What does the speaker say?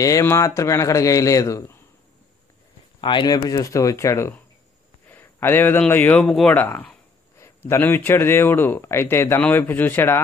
ఏమాత్రం వెనకడుగేయలేదు, ఆయన వైపు చూస్తూ వచ్చాడు. అదేవిధంగా యోబు కూడా ధనం ఇచ్చాడు దేవుడు, అయితే ధనం వైపు చూశాడా?